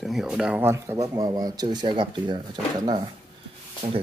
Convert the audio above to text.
Thương hiệu Đào Hoan, các bác mà chơi xe gặp thì chắc chắn là không thể.